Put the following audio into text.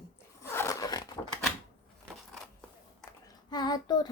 아, 또.